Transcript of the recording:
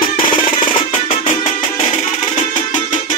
(no speech)